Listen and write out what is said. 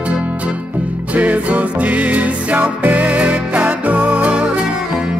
Jesus disse ao pecador: